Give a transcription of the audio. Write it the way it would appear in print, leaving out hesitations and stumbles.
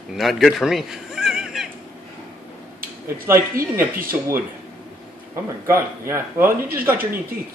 Not good for me. It's like eating a piece of wood. Oh my god, yeah. Well, you just got your new teeth.